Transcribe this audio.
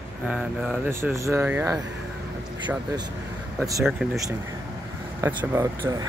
And this is, yeah, I shot this. That's air conditioning. That's about